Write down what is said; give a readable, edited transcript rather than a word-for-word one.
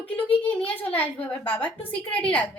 লুকিয়ে লুকিয়ে গিয়ে নিয়ে চলে আসবো। এবার বাবা একটু সিক্রেটই রাখবে।